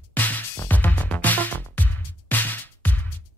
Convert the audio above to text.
(no speech)